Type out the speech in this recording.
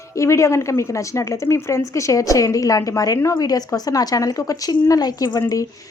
ఈ వీడియో కనుక మీకు నచ్చినట్లయితే మీ ఫ్రెండ్స్కి షేర్ చేయండి. ఇలాంటి మరెన్నో వీడియోస్ కోసం నా ఛానల్కి ఒక చిన్న లైక్ ఇవ్వండి.